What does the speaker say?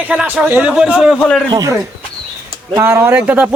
এই যে পরিশ্রমের ফল এটার ভিতরে। আর আমার এক দাদা।